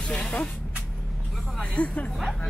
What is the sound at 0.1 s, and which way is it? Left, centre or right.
Vehicle, left.